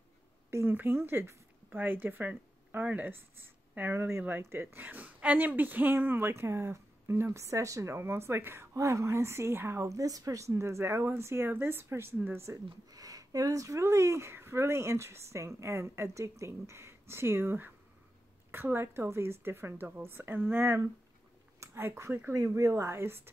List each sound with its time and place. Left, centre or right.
0.5 s speech: right
8.7 s speech: right
10.5 s a woman's voice: right
12.9 s a woman's voice: right